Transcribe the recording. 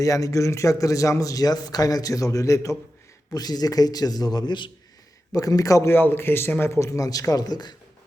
Yani görüntüyü aktaracağımız cihaz kaynak cihazı oluyor, laptop. Bu sizde kayıt cihazı da olabilir. Bakın, bir kabloyu aldık. HDMI portundan çıkardık.